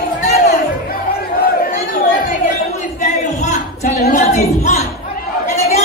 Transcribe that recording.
Stella. Stella once again, who is very hot. Charlie, Because it's hot. And again.